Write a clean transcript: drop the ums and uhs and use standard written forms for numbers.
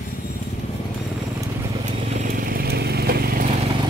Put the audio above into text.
(no speech)